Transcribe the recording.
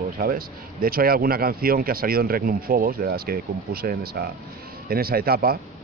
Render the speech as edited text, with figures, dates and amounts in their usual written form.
¿Sabes? De hecho, hay alguna canción que ha salido en Regnum Phobos, de las que compuse en esa etapa.